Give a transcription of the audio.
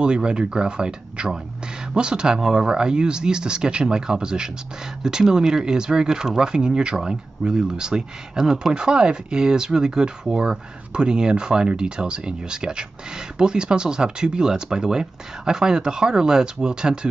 Fully rendered graphite drawing. Most of the time, however, I use these to sketch in my compositions. The 2mm is very good for roughing in your drawing really loosely, and the 0.5 is really good for putting in finer details in your sketch. Both these pencils have 2B leads, by the way. I find that the harder leads will tend to